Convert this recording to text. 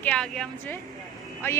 क्या आ गया मुझे। और ये।